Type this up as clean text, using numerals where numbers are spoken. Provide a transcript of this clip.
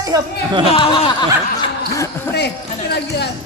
Pre,